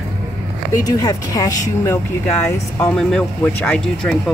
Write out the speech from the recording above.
They do have cashew milk, you guys, almond milk, which I do drink both.